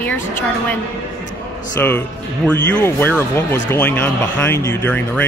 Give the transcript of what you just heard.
Years to try to win. So, were you aware of what was going on behind you during the race?